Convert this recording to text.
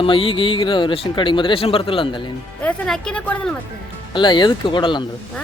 ನಮ್ಮ ಈಗಿರೋ ರೇಷನ್ ಕಾರ್ಡಿಗೆ ಮತ್ತೆ ರೇಷನ್ ಬರ್ತಿಲ್ಲ ಅಂದಲ್ಲ ನೀನು? ರೇಷನ್ ಅಕ್ಕಿನೇ ಕೊಡೋದಿಲ್ಲ ಮತ್ತೆ. ಅಲ್ಲ, ಎದಕ್ಕೆ ಕೊಡಲ್ಲ ಅಂದ್ರು?